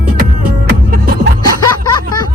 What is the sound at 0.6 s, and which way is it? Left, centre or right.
Music, right.